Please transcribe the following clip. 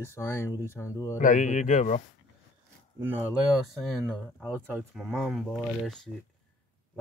So I ain't really trying to do all that. No, you're good, bro. You know, like I was saying, though, I was talking to my mom about all that shit.